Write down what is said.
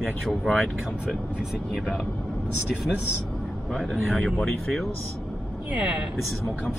The actual ride comfort, if you're thinking about the stiffness, right, and how your body feels. Yeah. This is more comfortable.